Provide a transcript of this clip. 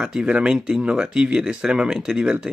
Veramente innovativi ed estremamente divertenti.